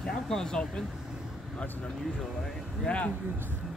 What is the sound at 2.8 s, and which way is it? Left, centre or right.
Speech, left.